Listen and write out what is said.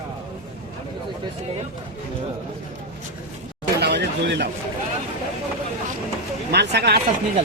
लावायचे, जोडी लाव. माल सगळा असाच निघाल.